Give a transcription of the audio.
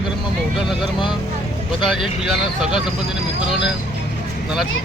નગરમાં, મહુધા નગરમાં બધા એકબીજાના સગા સંબંધીને, મિત્રોને, નાના છોકરા.